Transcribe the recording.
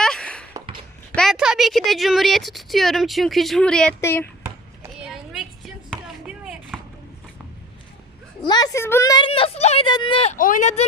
Ben tabii ki de Cumhuriyeti tutuyorum çünkü Cumhuriyet'teyim. Yenilmek için tutuyorum değil mi? Lan siz bunların nasıl oynadığını.